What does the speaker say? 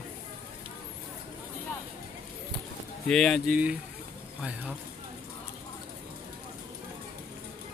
ये हैं जी भाई साहब।